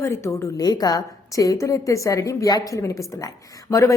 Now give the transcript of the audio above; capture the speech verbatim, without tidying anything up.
తోడు లేక చేతులెత్తేశారని వ్యాఖ్యలు వినిపిస్తున్నాయి. మరోవైపు.